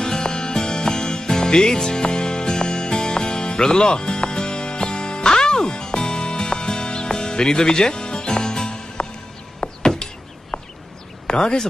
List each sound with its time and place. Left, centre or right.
0.0 s music: centre
9.6 s a sound: left
11.2 s speech: centre